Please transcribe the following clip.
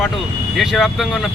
పాటు దేశవ్యాప్తంగా ఉన్న.